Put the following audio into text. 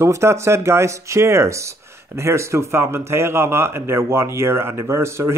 So with that said, guys, cheers! And here's to Fermenterarna and their 1 year anniversary.